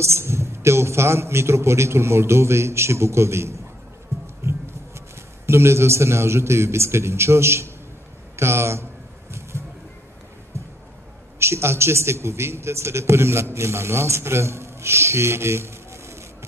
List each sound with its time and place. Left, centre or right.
0.0 s a man's voice: right
4.4 s music: right
5.5 s a man's voice: right
8.4 s a sound: right
10.5 s a sound: right
11.3 s a man's voice: right